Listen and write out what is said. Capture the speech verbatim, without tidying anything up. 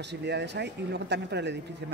Posibilidades hay, y luego también por el edificio.